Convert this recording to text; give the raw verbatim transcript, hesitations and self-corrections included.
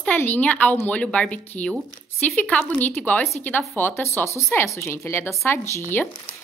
Costelinha ao molho barbecue. Se ficar bonito igual esse aqui da foto, é só sucesso, gente. Ele é da Sadia.